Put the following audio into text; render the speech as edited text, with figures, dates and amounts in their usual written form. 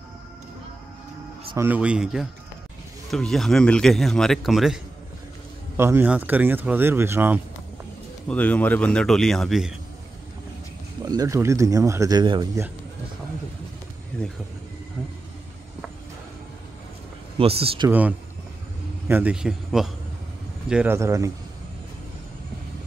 सामने वही है क्या? तो भैया हमें मिल गए हैं हमारे कमरे और हम यहाँ करेंगे थोड़ा देर विश्राम। वो देखो हमारे बंदर टोली यहाँ भी है। बंदर टोली दुनिया में हर जगह है भैया। ये देखो, हाँ? वशिष्ठ भवन यहाँ देखिए, वाह, जय राधा रानी।